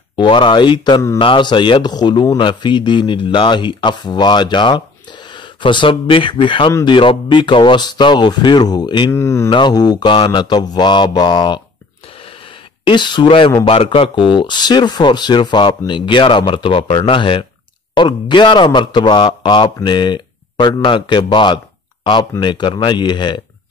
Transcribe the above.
वरअइतन नास यदखुलूना फ़ी दीनिल्लाहि अफ़वाजा फसब्बिह बिहम्दि रब्बिका वस्तगफिरहु इन्नहु कान तव्वाबा। इस सूरह मुबारका को सिर्फ और सिर्फ आपने 11 मरतबा पढ़ना है और 11 मरतबा आपने पढ़ना के बाद आपने करना ये है।